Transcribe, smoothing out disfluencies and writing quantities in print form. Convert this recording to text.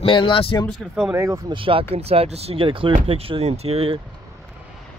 Man, lastly, I'm just gonna film an angle from the shotgun side just so you can get a clear picture of the interior.